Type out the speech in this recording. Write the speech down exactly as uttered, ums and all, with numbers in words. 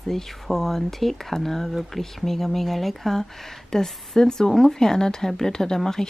Sich von Teekanne. Wirklich mega, mega lecker. Das sind so ungefähr anderthalb Liter. Da mache ich